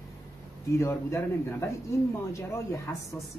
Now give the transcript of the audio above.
دیدار بوده رو نمی‌دونم، ولی این ماجرای حساسیت.